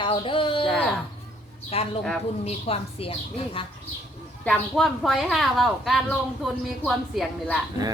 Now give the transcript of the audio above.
เอาเด้อ จ้า การลงทุนมีความเสี่ยงนะคะ จำความพลอยห้าเว้าการลงทุนมีความเสี่ยงนี่แหละ